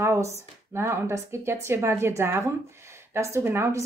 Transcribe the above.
Raus. Na, und das geht jetzt hier bei dir darum, dass du genau diese